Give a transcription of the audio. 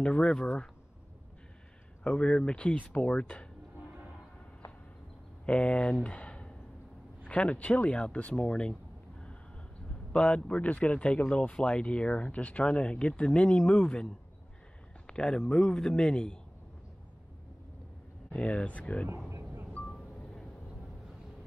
The river over here in McKeesport, and it's kind of chilly out this morning, but we're just gonna take a little flight here, just trying to get the Mini moving. Got to move the Mini. Yeah, that's good.